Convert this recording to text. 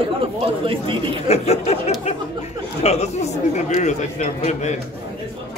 Who the fuck plays DD? No, this was Nibiru, I just never put him in.